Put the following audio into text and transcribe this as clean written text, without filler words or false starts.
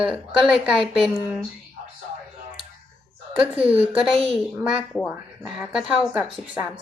ก็เลยกลายเป็น ก็คือก็ได้มากกว่านะคะ ก็เท่ากับ 13